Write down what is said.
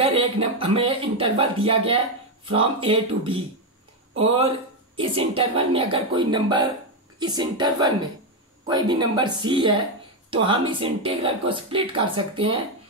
अगर एक हमें इंटरवल दिया गया है from A to be और इस इंटरवल में अगर कोई नंबर, इस इंटरवल में कोई भी नंबर सी है तो हम इस इंटीग्रल को स्प्लिट कर सकते हैं।